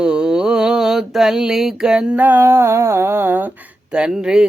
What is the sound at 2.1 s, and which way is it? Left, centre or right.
Mantra, right.